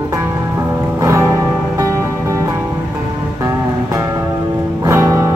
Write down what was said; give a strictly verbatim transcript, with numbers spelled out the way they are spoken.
(no speech)